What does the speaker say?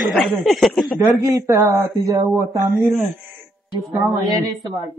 बता दें, घर की वो तामीर में कुछ काम ये नहीं इस्तेमाल।